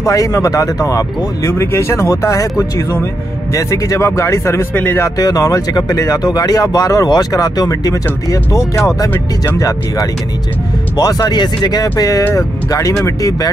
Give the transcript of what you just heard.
भाई मैं बता देता हूँ आपको, ल्यूब्रिकेशन होता है कुछ चीज़ों में, जैसे कि जब आप गाड़ी सर्विस पे ले जाते हो, नॉर्मल चेकअप पे ले जाते हो, गाड़ी आप बार बार वॉश कराते हो, मिट्टी में चलती है, तो क्या होता है मिट्टी जम जाती है गाड़ी के नीचे। बहुत सारी ऐसी जगह पे गाड़ी में मिट्टी बैठ